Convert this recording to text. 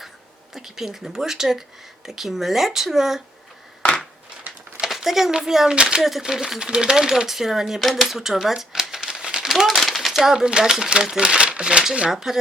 Taki piękny błyszczyk, taki mleczny. Tak jak mówiłam, niektóre z tych produktów nie będę otwierała, nie będę swatchować, bo chciałabym dać niektóre z tych rzeczy na parę.